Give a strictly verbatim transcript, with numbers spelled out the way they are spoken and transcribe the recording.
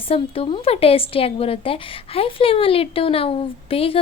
ರಸಮ್ ತುಂಬ ಟೇಸ್ಟಿಯಾಗಿ ಬರುತ್ತೆ. ಹೈ ಫ್ಲೇಮಲ್ಲಿಟ್ಟು ನಾವು ಬೇಗ.